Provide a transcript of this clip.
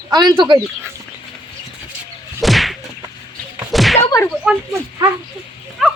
અમે તો કર્યું. બરોબર, હા.